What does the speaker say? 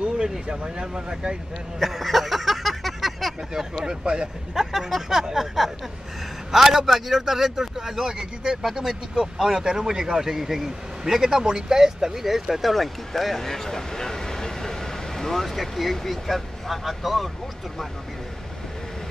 Ni se amañan más acá y entonces no se vuelven a ir. Me tengo que volver para allá. Ah, no, pero aquí no está centros. No, aquí espérate un momentico. Ah, bueno, todavía no hemos llegado, seguí, seguí. Mira qué tan bonita esta, mire esta blanquita, vea. Esta. No, es que aquí hay fincas a todos los gustos, hermano, mire.